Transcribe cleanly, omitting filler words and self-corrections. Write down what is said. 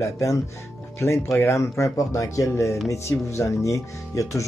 La peine pour plein de programmes, peu importe dans quel métier vous vous enlignez, il y a toujours